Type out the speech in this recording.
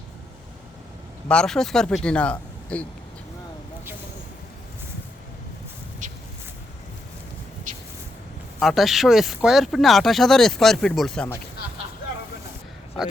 1200 square feet না, 2800 square feet না 28,000 square feet বলছে আমাকে।